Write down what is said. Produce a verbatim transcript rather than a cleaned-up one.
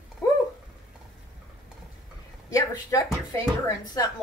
Woo! You ever stuck your finger in something?